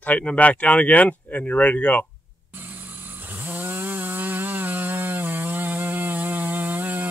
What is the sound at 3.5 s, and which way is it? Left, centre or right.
Chainsaw, right.